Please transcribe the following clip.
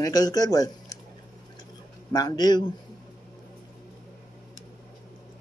And it goes good with Mountain Dew.